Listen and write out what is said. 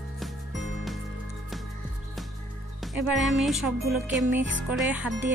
এবারে আমি সবগুলোকে মিক্স করে হাত দিয়ে।